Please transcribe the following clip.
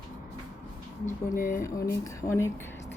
জীবনে অনেক অনেক।